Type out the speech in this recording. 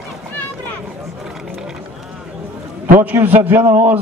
Точките са 2-0.